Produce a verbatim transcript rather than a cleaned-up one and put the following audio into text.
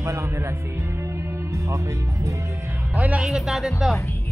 Pa lang nila si opening service. Okay lang, ikot natin to.